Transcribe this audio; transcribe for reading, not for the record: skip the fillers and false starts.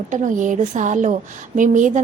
బుట్టను 7 సార్లు మీ మీద.